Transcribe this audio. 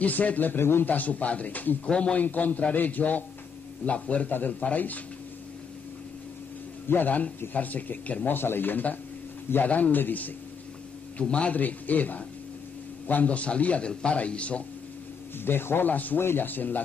Y Set le pregunta a su padre: ¿y cómo encontraré yo la puerta del paraíso? Y Adán, fijarse qué hermosa leyenda, y Adán le dice: tu madre Eva, cuando salía del paraíso, dejó las huellas en la